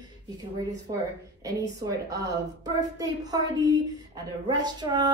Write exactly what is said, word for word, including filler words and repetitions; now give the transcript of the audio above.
You can wear this for any sort of birthday party, at a restaurant.